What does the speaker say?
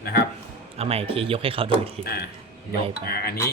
นะครับ เอาใหม่อีกทียกให้เขาดูอีกที ยก ไวไป อันนี้